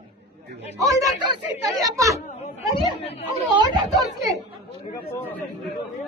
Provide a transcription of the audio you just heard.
Order ತೋರಿಸಿ. ತಡಿಯಪ್ಪ, ತಡಿ. ಅವ್ರು ಆರ್ಡರ್ ತೋರಿಸ್ಲಿ.